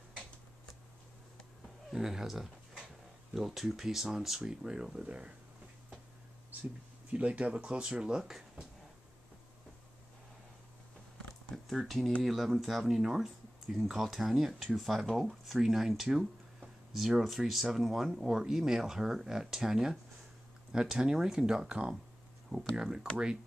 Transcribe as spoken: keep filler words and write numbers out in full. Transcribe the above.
And it has a little two-piece ensuite right over there. So if you'd like to have a closer look at thirteen eighty eleventh Avenue North, you can call Tanya at two five oh, three nine two, zero three seven one or email her at tanya at tanya rankin dot com. Hope you're having a great